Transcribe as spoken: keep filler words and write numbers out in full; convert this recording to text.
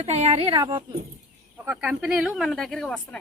తయారీ రాబోతుంది. ఒక కంపెనీలు మన దగ్గరికి వస్తున్నాయి.